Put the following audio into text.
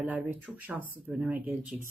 Ve çok şanslı döneme geleceksiniz.